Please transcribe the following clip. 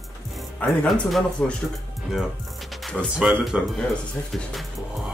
Eine ganze und dann noch so ein Stück. Ja. Das ist 2 Liter, ne? Ja, das ist heftig. Boah.